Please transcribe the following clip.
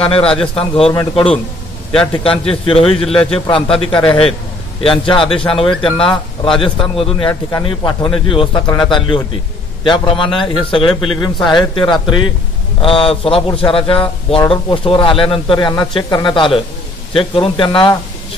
आणि राजस्थान गव्हर्नमेंटकडून त्या ठिकाणचे सिरोही जिल्ह्याचे प्रांताधिकारी आहेत, यांच्या आदेशान्वये त्यांना राजस्थानमधून या ठिकाणी पाठवण्याची व्यवस्था करण्यात आली होती. त्याप्रमाणे हे सगळे पिलग्रिम्स आहेत ते रात्री सोलापूर शहराच्या बॉर्डर पोस्टवर आल्यानंतर यांना चेक करण्यात आलं. चेक करून त्यांना.